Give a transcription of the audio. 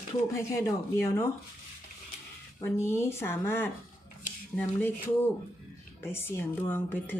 ธูปให้แค่ดอกเดียวเนาะ วันนี้สามารถ นำเลขธูปไปเสี่ยงดวงไปถึง